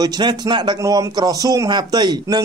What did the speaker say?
ច្នេះថ្នាក់ដឹកនាំក្រសួងមហាផ្ទៃនិង